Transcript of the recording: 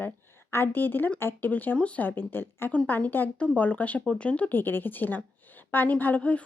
আর দিয়ে দিলাম 1 টেবিল চামচ সয়াবিন তেল। এখন পানিটা একদম বলক আসা পর্যন্ত ঢেকে রেখেছিলাম। পানি ভালোভাবে